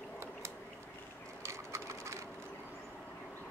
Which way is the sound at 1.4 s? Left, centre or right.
Right.